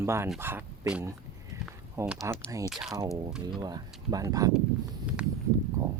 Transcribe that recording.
บ้านพักเป็น ห้องพักให้เช่าหรือว่าบ้านพัก ของ